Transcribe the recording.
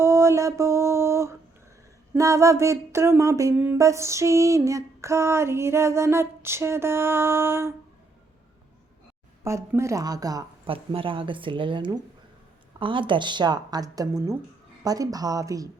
లోలభూః నవవిద్రుమబింబశ్రీన్యక్కారిరదనచ్ఛదా. పద్మరాగ పద్మరాగ శిలలను, ఆదర్శ అద్దమును, పరిభావి.